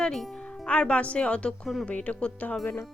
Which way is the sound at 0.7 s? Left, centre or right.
Left.